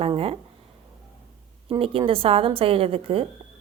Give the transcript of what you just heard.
இன்றைக்கி இந்த சாதம் செய்கிறதுக்கு.